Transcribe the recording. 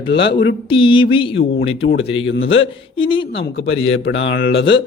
ഒരു TV unit കൊടുത്തിരിക്കുന്നത്. ഇനി നമുക്ക് പരിചയപ്പെടാനുള്ളത്.